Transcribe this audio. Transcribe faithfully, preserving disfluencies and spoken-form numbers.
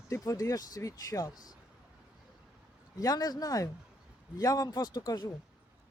Ти продаєш свій час. Я не знаю. Я вам просто кажу.